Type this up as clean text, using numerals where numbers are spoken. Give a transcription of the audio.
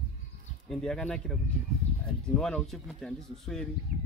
Ende yakanakira kuti ndinowanawo chekuita, handizosweri.